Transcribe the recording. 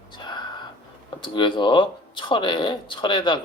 자, 아무튼 그래서 철에다가.